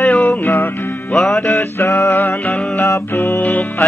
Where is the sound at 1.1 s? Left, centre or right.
Centre.